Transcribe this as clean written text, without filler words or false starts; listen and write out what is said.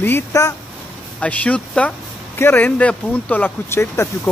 Pulita, asciutta, che rende appunto la cuccetta più